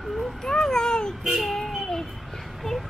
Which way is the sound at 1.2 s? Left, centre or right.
Centre.